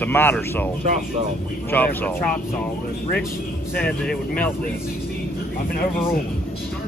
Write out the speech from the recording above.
The miter saw. Chop saw. Chop saw. Chop saw. But Rich said that it would melt this. I've been overruled.